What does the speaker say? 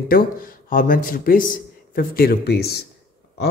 Into how much rupees? 50 rupees.